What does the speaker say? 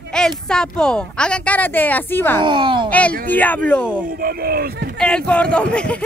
El sapo. Hagan cara de así va. Oh, el diablo. Vamos. El gordo.